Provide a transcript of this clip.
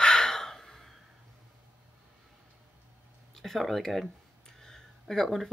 I felt really good. I got wonderful.